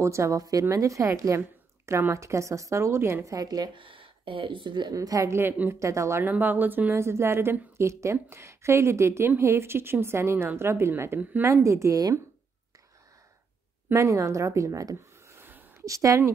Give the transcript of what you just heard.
O cavab vermədi. Fərqli qrammatik əsaslar olur. Yəni fərqli mübtədalarla bağlı cümlə üzvləridir. Getdi. Xeyli dedim, heyf ki, kimsəni inandıra bilmədim. Mən dedim, mən inandıra bilmədim. İşlərin.